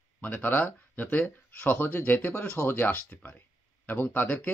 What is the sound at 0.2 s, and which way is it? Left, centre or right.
Speech, left.